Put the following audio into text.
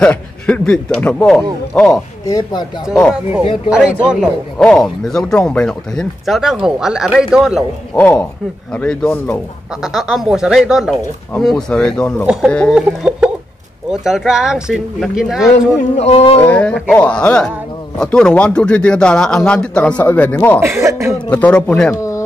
Hriet bik ta naw maw. Oh. Te pa ta. Oh. A rei dawn lo. Oh, Mizo ṭawng bai nawk ta hin. Chalrang ho, a rei dawn lo. Oh, a rei dawn lo. Ambush a rei dawn lo. Ambush a rei dawn lo. Oh, Chalrang sin, nakin a chun. Oh, a tu na one, two, three ting ta la, a hla dit tak an sak ve ding aw. La to ro Pu Hnem.